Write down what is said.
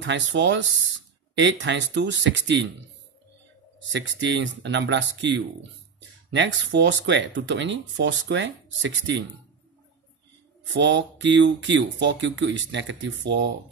Times 4, 8 times 2, 16. 16, 16 Q. Next, 4 square. Tutup ini, 4 square, 16. 4QQ. 4QQ is negative 4.